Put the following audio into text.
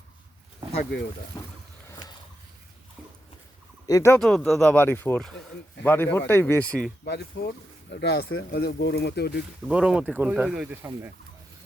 থাকবে ওটা। এটাও তো দাদা বাড়ি ফোর, বাড়ি ফোরটাই বেশি। বাড়ি ফোর ওটা আছে, ওই যে গৌরমতি ওদিক। গৌরমতি কোনটা? ওই যে সামনে।